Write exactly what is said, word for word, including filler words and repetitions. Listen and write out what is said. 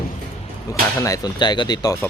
ลูกค้าท่านไหนสนใจก็ติดต่อสอบ